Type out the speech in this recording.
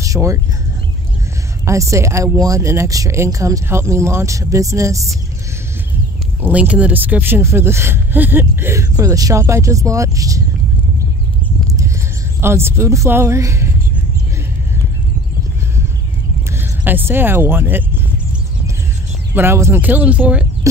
Short. I say I want an extra income to help me launch a business. Link in the description for the for the shop I just launched on Spoonflower. I say I want it, but I wasn't killing for it.